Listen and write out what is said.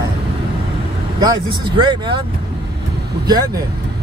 Guys, this is great, man. We're getting it.